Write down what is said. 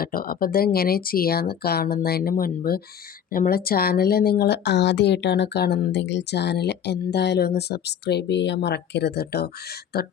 കേട്ടോ. അപ്പോൾ ഇതെങ്ങനെ ചെയ്യാമെന്ന് കാണുന്നതിന് മുൻപ് നമ്മളെ ചാനൽ നിങ്ങൾ ആദ്യമായിട്ടാണ് കാണുന്നതെങ്കിൽ ചാനൽ എന്തായാലും ഒന്ന് സബ്സ്ക്രൈബ് ചെയ്യാൻ മറക്കരുത് കേട്ടോ.